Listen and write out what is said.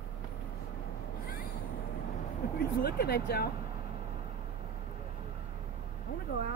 He's looking at y'all. I want to go out.